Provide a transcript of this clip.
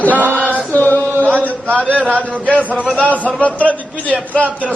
రాజద్వారే రాజముఖే సర్వదా సర్వత్ర దిగ్విజయ ప్రాప్తి.